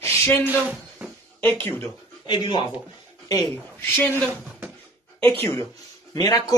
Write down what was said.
Scendo e chiudo. E di nuovo. E scendo e chiudo. Mi raccomando.